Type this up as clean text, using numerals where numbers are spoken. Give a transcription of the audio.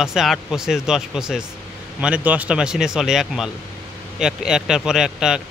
আছে 8 process, 10 process, মানে 10টা মেশিনে চলে এক মাল, একটার পরে একটা।